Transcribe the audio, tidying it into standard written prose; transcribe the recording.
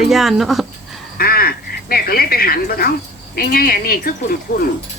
ย้านเนาะ แม่ก็เลยไปหันเบิ่ง เอ้า แม่ใหญ่อันนี้คือคุ้นๆ